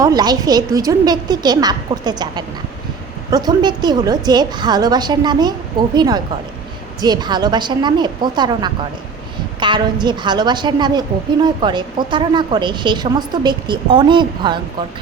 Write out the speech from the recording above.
লাইফে দুইজন ব্যক্তিকে মাপ করতে যাবেন না। প্রথম ব্যক্তি হলো যে ভালোবাসার নামে অভিনয় করে, যে ভালোবাসার নামে প্রতারণা করে। কারণ যে ভালোবাসার নামে অভিনয় করে, প্রতারণা করে, সেই সমস্ত ব্যক্তি অনেক ভয়ঙ্কর।